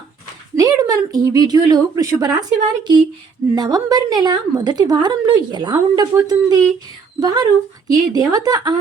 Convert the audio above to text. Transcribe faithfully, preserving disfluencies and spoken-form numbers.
నేడు మనం ఈ వీడియోలో వృషభ రాశి వారికి నవంబర్ నెల మొదటి వారంలో ఎలా ఉండబోతుంది, వారు ఏ దేవత.